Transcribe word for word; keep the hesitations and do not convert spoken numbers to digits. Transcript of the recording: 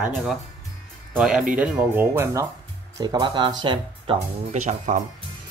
Nha các bác. Rồi em đi đến mẫu gỗ của em nó thì các bác xem chọn cái sản phẩm.